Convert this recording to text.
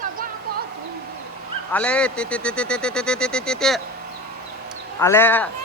અલે તે તે તે તે તે તે તે તે તે તે તે અલે.